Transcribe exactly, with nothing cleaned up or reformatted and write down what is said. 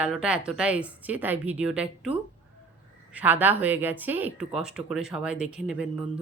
আলোটা এতটা এসছে, তাই ভিডিওটা একটু সাদা হয়ে গেছে, একটু কষ্ট করে সবাই দেখে নেবেন বন্ধু।